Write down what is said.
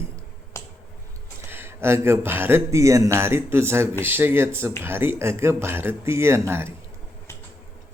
अग भारतीय नारी, तुझा विषयच भारी, अग भारतीय नारी.